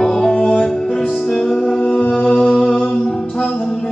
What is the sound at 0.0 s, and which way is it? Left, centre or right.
Music, centre.